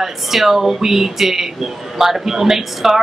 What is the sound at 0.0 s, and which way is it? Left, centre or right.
A woman's voice, centre.